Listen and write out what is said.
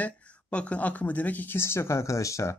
Bakın akımı demek ki kesecek arkadaşlar.